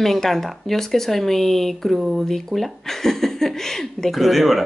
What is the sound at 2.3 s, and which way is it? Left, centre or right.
Speech, centre.